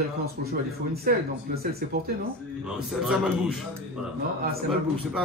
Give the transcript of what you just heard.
Directement sur le cheval, il faut une selle. Donc la selle c'est porté, non? C'est un malbouche. Voilà. Non, ah, c'est malbouche. C'est pas.